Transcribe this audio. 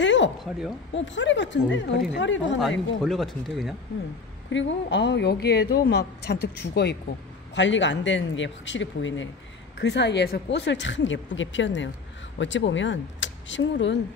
파리요? 파리 같은데? 파리네. 파리도 하나 있고. 아니, 벌레 같은데 그냥? 그리고 여기에도 막 잔뜩 죽어 있고 관리가 안 된 게 확실히 보이네. 그 사이에서 꽃을 참 예쁘게 피웠네요. 어찌 보면 식물은